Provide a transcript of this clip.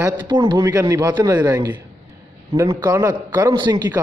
महत्वपूर्ण भूमिका निभाते नजर आएंगे। ननकाना करम सिंह की।